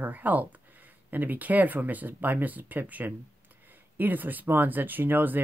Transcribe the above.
Her health and to be cared for by Mrs. Pipchin. Edith responds that she knows they